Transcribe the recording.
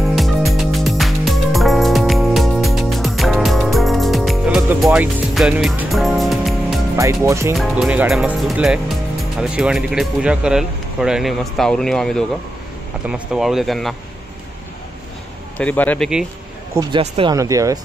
चलो, the boys done with bike washing. दोन्ही गाड्या मस्त धुतल्या आहे. आता शिवानी तिकडे पूजा करेल थोड्या वेळाने. मस्त आवरून येऊ आम्ही दोघं. आता मस्त वाळू दे त्यांना. तरी बऱ्यापैकी खूप जास्त घाण होती यावेळेस.